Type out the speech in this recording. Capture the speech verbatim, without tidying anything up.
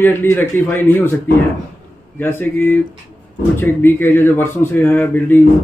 Immediately rectify नहीं हो सकती है, जैसे कि कुछ एक वीक एरिया जो वर्षों से है बिल्डिंग।